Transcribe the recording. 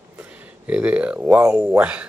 Wow.